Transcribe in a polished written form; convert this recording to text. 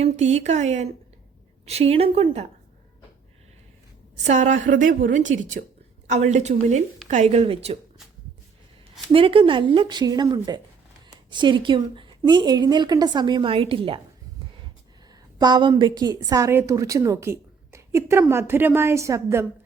തീ കായാൻ ക്ഷീണം കൊണ്ടാ. സാറ ഹൃദയപൂർവ്വം ചിരിച്ചു. അവളുടെ ചുമലിൽ കൈകൾ വെച്ചു. നിനക്ക് നല്ല ക്ഷീണമുണ്ട്. ശരിക്കും നീ എഴുന്നേൽക്കേണ്ട സമയമായിട്ടില്ല. പാവം ബെക്കി സാറയെ തുറിച്ചു നോക്കി. ഇത്ര മധുരമായ ശബ്ദം.